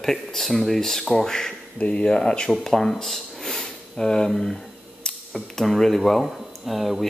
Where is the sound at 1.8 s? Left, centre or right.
Left.